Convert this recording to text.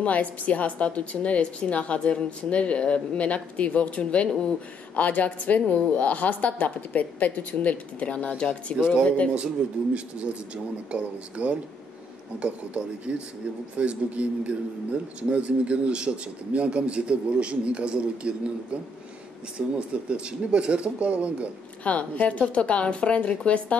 Այսպիսի հաստատություններ, այսպիսի նախաձեռնություններ մենակ պիտի ողջունվեն ու աջակցվեն ու հաստատ դա պիտի պետությունն էլ պիտի դրան աջակցի, որովհետև Ես կարող եմ ասել, որ դու միշտ ուզածդ ժամանակ կարող ես գալ, անկախ քո տարիքից, եւ Facebook-ի իմ ընկերներն էլ, չնայած իմ ընկերները շատ-շատ են, միանգամից եթե որոշեն 5000 հոգի լինեն ու գան, ինձ թվում է այստեղ տեղ չի լինի, բայց հերթով կարող են գալ։ Հա, հերթով թող կարող friend request։